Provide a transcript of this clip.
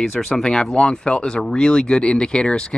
These are something I've long felt is a really good indicator